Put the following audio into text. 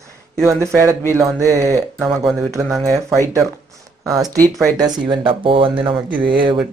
இது வந்து ஃபேடட் வீலில் வந்து நமக்கு வந்து விட்டுருந்தாங்க. Street fighters event அப்போது வந்து நமக்கு இது.